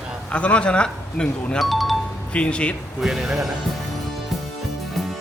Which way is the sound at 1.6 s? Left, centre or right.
Centre.